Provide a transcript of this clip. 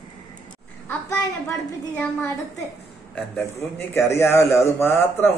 അപ്പ എന്നെ പഠിപ്പിച്ച് ഞാൻ മടുത്ത്. എന്റെ കുഞ്ഞിക്കറിയാമല്ലോ, അത് മാത്രം.